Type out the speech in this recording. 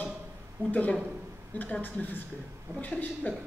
وتغلقو وتقعد تتنفس به، عباك شحال يشد لك؟